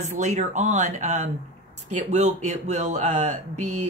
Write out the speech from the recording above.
Later on, it will be